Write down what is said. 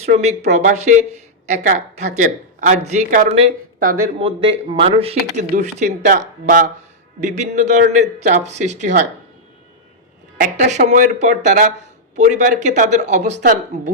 শ্রমিক প্রবাসে একা থাকেন, আর যে কারণে তাদের মধ্যে মানসিক দুশ্চিন্তা বা বিভিন্ন ধরনের চাপ সৃষ্টি হয়। একটা সময়ের পর তারা পরিবারকে তাদের অবস্থান।